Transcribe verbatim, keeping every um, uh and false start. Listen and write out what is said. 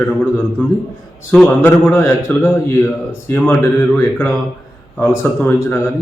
చేయడం కూడా జరుగుతుంది. సో అందరూ కూడా యాక్చువల్గా ఈ సిఎంఆర్ డెలివరీ ఎక్కడ అలసత్వం వహించినా కానీ.